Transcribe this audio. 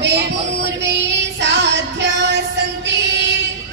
पूर्वे साध्याः सन्ति।